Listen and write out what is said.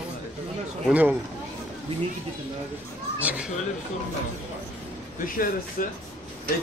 O ne oğlum? Şöyle bir sorun var. Dışarısı.